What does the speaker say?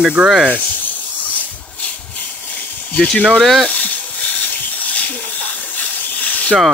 The grass. Did you know that? Sean.